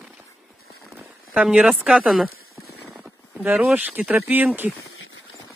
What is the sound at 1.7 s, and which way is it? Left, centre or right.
Speech, centre.